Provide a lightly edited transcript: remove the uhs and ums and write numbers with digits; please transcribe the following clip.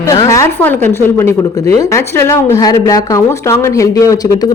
Hair fall control பண்ணி கொடுக்குது. நேச்சுரலா உங்க ஹேர் பிளாக்காவும் ஸ்ட்ராங் அண்ட் ஹெல்த்தியா வச்சுக்கிறதுக்கு.